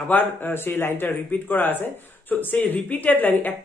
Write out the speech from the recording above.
আবার সেই লাইনটা রিপিট করা আছে। সো সেই রিপিটেড লাইন।